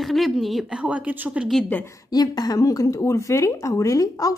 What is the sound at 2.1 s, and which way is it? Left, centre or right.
A woman's voice, left.